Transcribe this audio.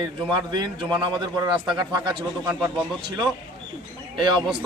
জুমার দিন জুমা নামাজের পরে রাস্তাঘাট ফাঁকা ছিল, দোকানপাট বন্ধ ছিল। এই অবস্থা।